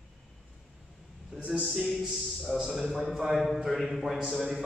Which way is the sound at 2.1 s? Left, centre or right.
Centre.